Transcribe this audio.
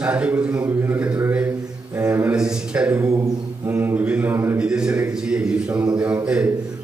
ସାହାଯ୍ୟ କରୁଛି ମୁଁ ବିଭିନ୍ନ କ୍ଷେତ୍ରରେ। ମାନେ ସେ ଶିକ୍ଷା ଯୋଗୁଁ ମୁଁ ବିଭିନ୍ନ ମାନେ ବିଦେଶରେ କିଛି ଏକ୍ଜିବିସନ୍ ମଧ୍ୟ।